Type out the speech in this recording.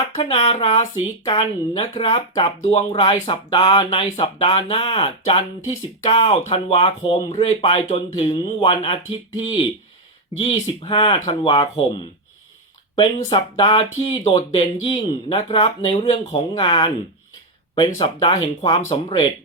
ลัคนาราศีกันนะครับกับดวงรายสัปดาห์ในสัปดาห์หน้าจันทร์ที่ 19 ธันวาคมเรื่อยไปจนถึงวันอาทิตย์ที่ 25 ธันวาคม เป็นสัปดาห์ที่โดดเด่นยิ่งนะครับในเรื่องของงาน เป็นสัปดาห์แห่งความสำเร็จ